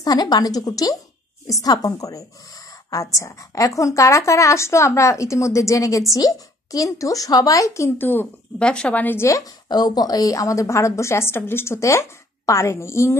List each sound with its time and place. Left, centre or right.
0.0 s a woman's voice: left
8.0 s a woman's voice: left
8.5 s a woman's voice: centre
9.1 s speech: left
9.4 s a woman's voice: left